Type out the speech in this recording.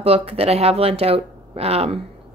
Book that I have lent out.